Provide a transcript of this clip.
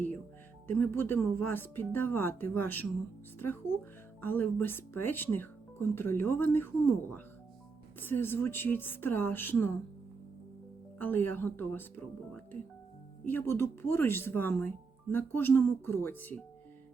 Де ми будемо вас піддавати вашому страху, але в безпечних, контрольованих умовах. Це звучить страшно, але я готова спробувати. Я буду поруч з вами на кожному кроці.